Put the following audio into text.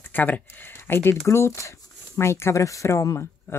cover. I did glued my cover from